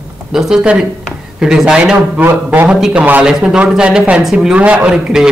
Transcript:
दोस्तों इसका जो डिज़ाइन है वो बहुत ही कमाल है। इसमें दो डिज़ाइन है, फैंसी ब्लू है और एक ग्रे।